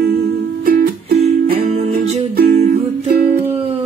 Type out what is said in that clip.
এমন যদি হতো।